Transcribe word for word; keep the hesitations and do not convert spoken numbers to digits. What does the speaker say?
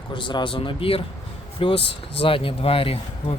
Також зразу набір. Плюс задні двері.